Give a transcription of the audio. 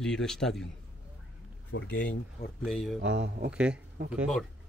Little stadium for game or player. 아, 오케이. Football.